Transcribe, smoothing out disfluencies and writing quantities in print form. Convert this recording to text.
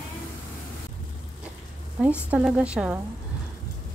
Nice talaga siya.